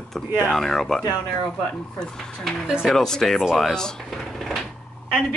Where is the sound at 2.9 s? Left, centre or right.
Centre.